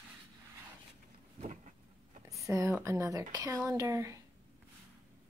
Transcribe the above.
So another calendar.